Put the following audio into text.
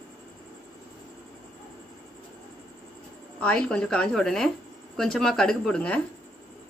Oil கொஞ்சம் காஞ்ச உடனே கொஞ்சமாக கடுகு போடுங்க.